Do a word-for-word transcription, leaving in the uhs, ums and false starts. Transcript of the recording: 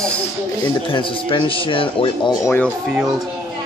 Independent suspension, oil, all oil field.